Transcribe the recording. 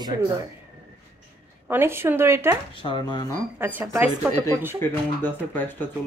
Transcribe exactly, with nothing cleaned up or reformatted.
সুন্দর, অনেক সুন্দর এটা। সাড়ে নয় আনা। আচ্ছা, প্রাইস কত এটা একুশ ক্যারেটের মধ্যে আছে, প্রাইসটা।